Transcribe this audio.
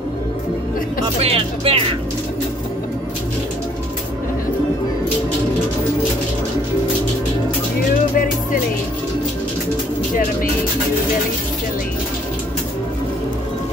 Bam, bam. You very silly, Jeremy. You very silly.